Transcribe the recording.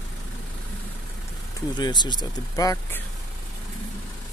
Two rear seats at the back.